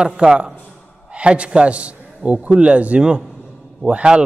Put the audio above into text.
Marka xajkaas uu ku laasimo waxaa.